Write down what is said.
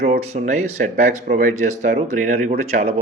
Roads ఉన్నాయి, set backs provide చేస్తారు. Greenery కూడా చాలా.